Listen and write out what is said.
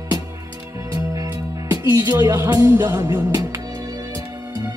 잊어야 한다면.